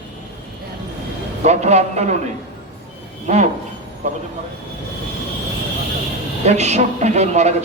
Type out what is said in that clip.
গত আন্দোলনে মোট কতজন মারা গেছে? 61 জন মারা গেছে।